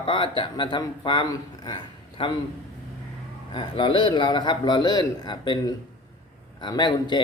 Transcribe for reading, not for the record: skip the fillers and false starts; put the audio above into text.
ก็จะมาทำความ ทำ หล่อลื่นเรานะครับหล่อลื่นเป็น แม่กุญแจ